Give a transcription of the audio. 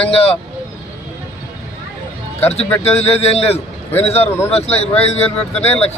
ఖర్చు పెట్టేది లేదు, ఏం లేదు. పోయినసారి 2,25,000 పెడితేనే 1,00,000.